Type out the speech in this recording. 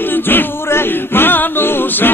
জুড়ে মানুষ।